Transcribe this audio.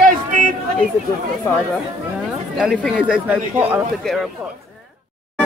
Is a good for a fiver. The only thing is there's no pot. I'll have to get her a pot.